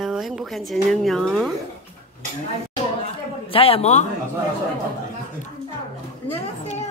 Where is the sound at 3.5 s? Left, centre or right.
Left.